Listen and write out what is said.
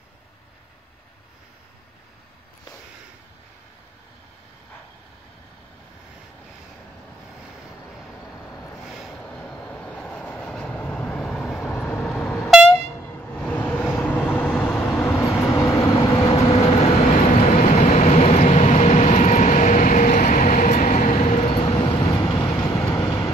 (no speech)